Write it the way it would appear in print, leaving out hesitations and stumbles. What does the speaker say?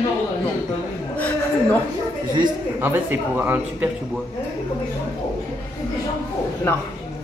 Non. Juste, en fait, c'est pour un super tu bois. Non.